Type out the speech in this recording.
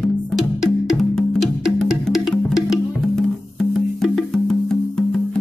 (no speech)